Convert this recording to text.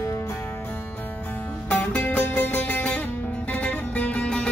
(no speech)